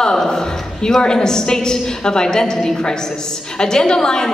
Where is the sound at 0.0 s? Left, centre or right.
Centre.